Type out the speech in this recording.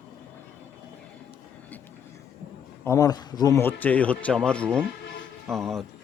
আমার রুম হচ্ছে, এই হচ্ছে আমার রুম।